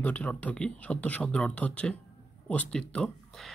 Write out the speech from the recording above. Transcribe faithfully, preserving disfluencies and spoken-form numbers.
শব্দটির অর্থ কী? সত্য শব্দের অর্থ হচ্ছে অস্তিত্ব।